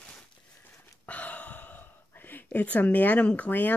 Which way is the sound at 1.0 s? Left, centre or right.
Left.